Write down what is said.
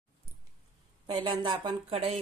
पहिल्यांदा आपण कढई.